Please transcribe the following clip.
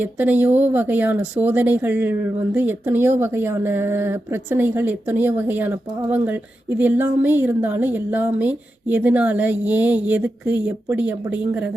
எத்தனையோ வகையான சோதனைகள் வந்து, எத்தனையோ வகையான பிரச்சனைகள், எத்தனையோ வகையான பாவங்கள், இது எல்லாமே இருந்தாலும் எல்லாமே எதனால, ஏன், எதுக்கு, எப்படி அப்படிங்கிறத.